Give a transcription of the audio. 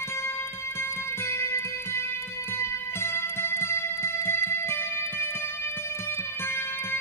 (no speech)